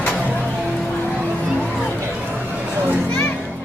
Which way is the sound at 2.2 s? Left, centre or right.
Centre.